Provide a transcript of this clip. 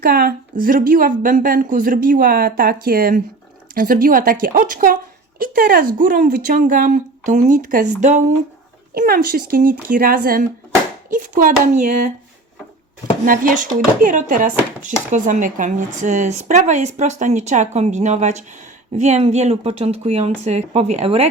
Zrobiła w bębenku, zrobiła takie oczko i teraz górą wyciągam tą nitkę z dołu i mam wszystkie nitki razem i wkładam je na wierzchu. Dopiero teraz wszystko zamykam, więc sprawa jest prosta, nie trzeba kombinować. Wiem, wielu początkujących powie eureka.